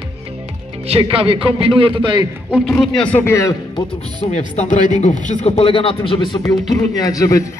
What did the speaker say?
Ciekawie kombinuje tutaj, utrudnia sobie, bo tu w sumie w stunt ridingu wszystko polega na tym, żeby sobie utrudniać, żeby